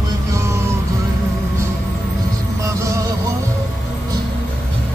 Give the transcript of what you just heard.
With your Christmas of white.